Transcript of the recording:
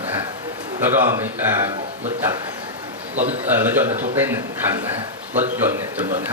นะฮะแล้วก็มี รถจักร รถยนต์บรรทุกได้1คันนะฮะรถยนต์เนี่ยจำนวน